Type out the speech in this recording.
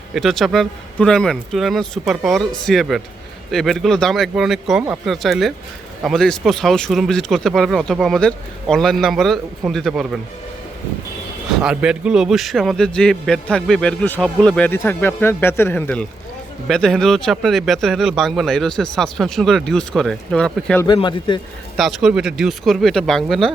এটা হচ্ছে আপনার tournament super power CA bat. তো এই ব্যাটগুলোর দাম একবার অনেক কম। আপনারা চাইলে আমাদের sports house showroom visit করতে পারবেন অথবা আমাদের অনলাইন নাম্বারে ফোন দিতে পারবেন। আর ব্যাটগুলো অবশ্যই আমাদের যে ব্যাট থাকবে, ব্যাটগুলো সবগুলো ব্যাটই থাকবে আপনার ব্যাটের হ্যান্ডেল। ব্যাটের হ্যান্ডেল হচ্ছে আপনার এই ব্যাটের হ্যান্ডেল ভাঙবে না, এটা হচ্ছে সাসপেনশন করে ডিউস করে। যখন আপনি খেলবেন মাটিতে টাচ করবে, এটা ডিউস করবে, এটা ভাঙবে না।